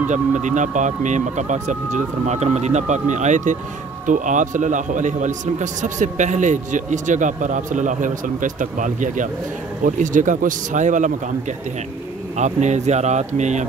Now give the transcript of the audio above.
जब मदीना पाक में, मक्का पाक से आप हिजरत फरमाकर मदीना पाक में आए थे तो आप सल्लल्लाहु अलैहि वसल्लम का सबसे पहले इस जगह पर आप सल्लल्लाहु अलैहि वसल्लम का इस्तकबाल किया गया और इस जगह को साए वाला मकाम कहते हैं। आपने ज़ियारात में या।